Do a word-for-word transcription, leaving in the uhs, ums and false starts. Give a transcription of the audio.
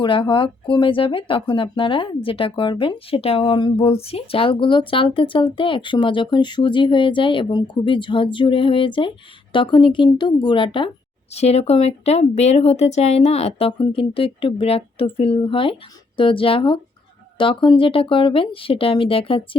গুঁড়া হওয়া কমে যাবে, তখন আপনারা যেটা করবেন সেটাও আমি বলছি। চালগুলো চালতে চালতে একসময় যখন সুজি হয়ে যায় এবং খুবই ঝরঝরে হয়ে যায়, তখনই কিন্তু গুঁড়াটা সেরকম একটা বের হতে চায় না, আর তখন কিন্তু একটু বিরক্ত ফিল হয়। তো যা হোক, তখন যেটা করবেন সেটা আমি দেখাচ্ছি।